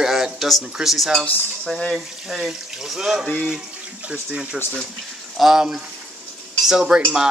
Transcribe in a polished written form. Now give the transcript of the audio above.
At Dustin and Chrissy's house. Say hey, hey. What's up? D, Christy, and Tristan. Celebrating my